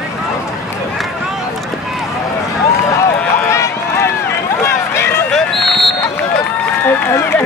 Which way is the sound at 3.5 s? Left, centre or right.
Left.